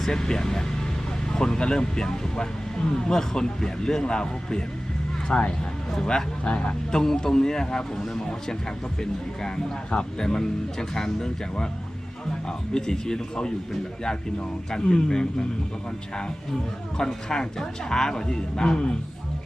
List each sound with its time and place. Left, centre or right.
0.1 s speech: left
6.9 s speech: centre
12.5 s speech: left
14.7 s speech: left
17.0 s speech: centre